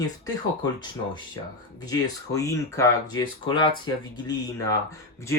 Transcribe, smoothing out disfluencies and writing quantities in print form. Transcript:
W tych okolicznościach, gdzie jest choinka, gdzie jest kolacja wigilijna, gdzie